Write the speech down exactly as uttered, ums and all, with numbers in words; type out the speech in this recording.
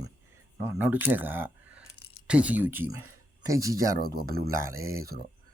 နော်နောက်တစ်ချက်ကထိပ်စီးကိုကြည့်မယ်ထိပ်စီးကြတော့သူကဘယ်လိုလာလဲဆိုတော့။